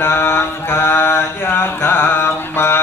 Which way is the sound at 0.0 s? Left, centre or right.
Left.